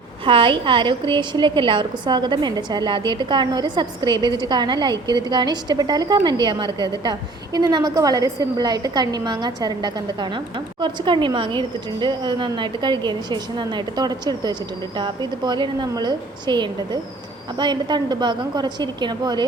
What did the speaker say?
Hi, ആരോ ക്രിയേഷനിലേക്ക് എല്ലാവർക്കും സ്വാഗതം. എന്റെ ചാനൽ ആദ്യമായിട്ട് കാണുന്നവർ സബ്സ്ക്രൈബ് ചെയ്തിട്ട് കാണാൻ, ലൈക്ക് ചെയ്തിട്ട് കാണാൻ, ഇഷ്ടപ്പെട്ടാൽ കമൻറ്റ് ചെയ്യാൻ മറക്കരുത് കേട്ടോ. ഇന്ന് നമുക്ക് വളരെ സിമ്പിളായിട്ട് കണ്ണിമാങ്ങ അച്ചാർ ഉണ്ടാക്കുന്നത് കാണാം. കുറച്ച് കണ്ണിമാങ്ങ എടുത്തിട്ടുണ്ട്. അത് നന്നായിട്ട് കഴുകിയതിന് ശേഷം നന്നായിട്ട് തുടച്ചെടുത്ത് വെച്ചിട്ടുണ്ട് കേട്ടോ. അപ്പോൾ ഇതുപോലെയാണ് നമ്മൾ ചെയ്യേണ്ടത്. അപ്പോൾ അതിന്റെ തണ്ട് ഭാഗം കുറച്ചിരിക്കണ പോലെ.